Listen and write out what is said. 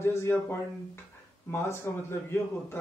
या point mass का मतलब ये होता।